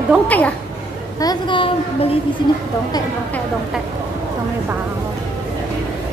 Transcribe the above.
Dongke ya. Saya suka beli di sini dongke, dongke, dongke. Dongke banget.